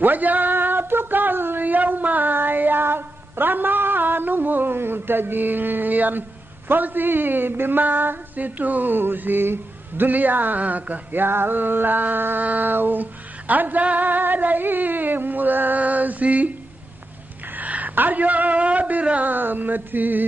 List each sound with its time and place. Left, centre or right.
0.0 s a sound: right
6.7 s speech: right
10.0 s female singing: right
17.6 s a man's voice: right
19.0 s female singing: right